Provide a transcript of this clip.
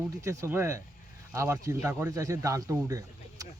উঠিছে সময় আবার চিন্তা করে চাইছে ধান তো উঠে।